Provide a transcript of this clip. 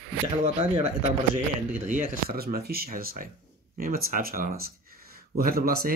الامتحان الوطني راه إطار مرجعي عندك دغيا كتخرج، ما كاينش شي حاجة صعيبة، يعني ما تصعبش على راسك. وهاد البلاصة.